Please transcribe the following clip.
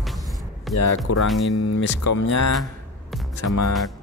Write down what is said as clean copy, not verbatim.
Ya kurangin miskomnya sama.